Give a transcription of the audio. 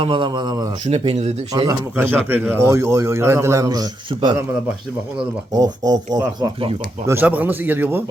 Anam anam anam anam. Şu ne peyniri dedi? Şey, Anam, kaşar peyniri. Oy oy oy, rendelenmiş. Anam, anam, Süper. Anam anam bak şimdi bak ona da bak. Of of of. Bak, bak, bak, bak, bak. Göster bakalım nasıl geliyor bu?